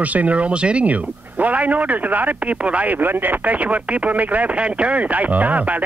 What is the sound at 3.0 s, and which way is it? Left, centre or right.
Speech, right.